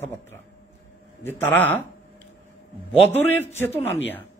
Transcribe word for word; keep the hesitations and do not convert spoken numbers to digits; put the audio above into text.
কথাবার্তা যে তারা বদরের চেতনা নিয়ে।